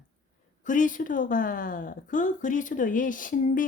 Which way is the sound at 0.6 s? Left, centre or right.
Left.